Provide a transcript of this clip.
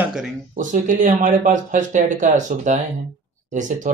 करेंगे? उसके लिए हमारे पास फर्स्ट एड का सुविधाएं हैं, जैसे थोड़ा।